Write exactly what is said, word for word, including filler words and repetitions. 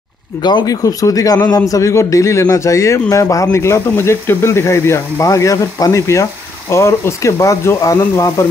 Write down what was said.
गांव की खूबसूरती का आनंद हम सभी को डेली लेना चाहिए। मैं बाहर निकला तो मुझे एक ट्यूबवेल दिखाई दिया, वहाँ गया, फिर पानी पिया और उसके बाद जो आनंद वहाँ पर।